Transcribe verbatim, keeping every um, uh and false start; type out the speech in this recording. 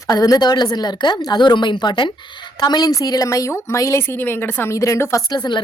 அது வந்து தேர்ட் லெசனில் இருக்குது, அதுவும் ரொம்ப இம்பார்ட்டன்ட். தமிழின் சீரிழமையும் மயிலை சீனி வெங்கடசாமி, இது ரெண்டும் ஃபர்ஸ்ட் லெசனில்.